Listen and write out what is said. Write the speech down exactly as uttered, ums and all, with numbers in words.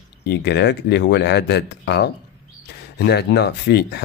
Y اللي هو العدد A. هنا عندنا في.